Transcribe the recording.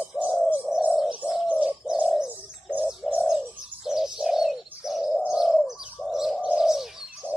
(no speech)